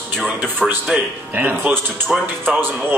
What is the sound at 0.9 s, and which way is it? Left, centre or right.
Speech, centre.